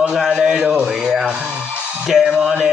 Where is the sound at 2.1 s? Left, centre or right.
Centre.